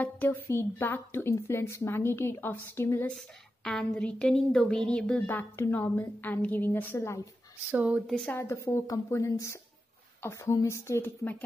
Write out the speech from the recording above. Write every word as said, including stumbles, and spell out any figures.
Feedback to influence magnitude of stimulus and returning the variable back to normal and giving us a life. So these are the four components of homeostatic mechanism.